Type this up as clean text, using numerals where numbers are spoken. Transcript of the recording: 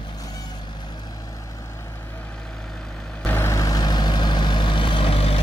(no speech)